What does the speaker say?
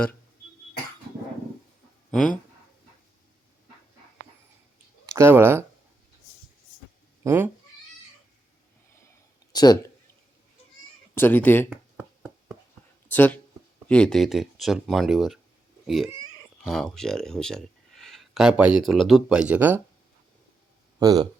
हं? काय बाळा? हं? चल चल इथे चल, ये इथे इथे चल, मांडीवर ये. हां, हुशार आहे, हुशार आहे. काय पाहिजे तुला? दूध पाहिजे का? होय का?